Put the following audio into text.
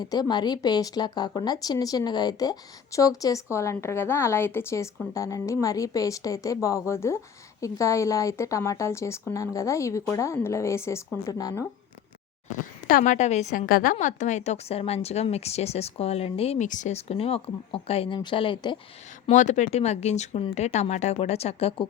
అయితే మరీ పేస్ట్లా కాకుండా చిన్న చిన్నగా అయితే చోక్ చేసుకోవాలంటారు కదా, అలా అయితే చేసుకుంటానండి. మరీ పేస్ట్ అయితే బాగోదు. ఇంకా ఇలా అయితే టమాటాలు చేసుకున్నాను కదా, ఇవి కూడా అందులో వేసేసుకుంటున్నాను. టమాటా వేసాం కదా, మొత్తం అయితే ఒకసారి మంచిగా మిక్స్ చేసేసుకోవాలండి. మిక్స్ చేసుకుని ఒక 5 నిమిషాలు అయితే మూత పెట్టి మగ్గించుకుంటే టమాటా కూడా చక్కగా కుక్.